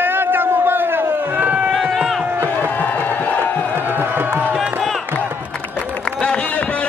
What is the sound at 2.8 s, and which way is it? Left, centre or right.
Crowd, left.